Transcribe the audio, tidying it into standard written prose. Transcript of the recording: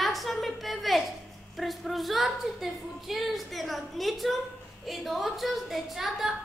Съм и певец. През прозорците в училище надничам и да уча с децата.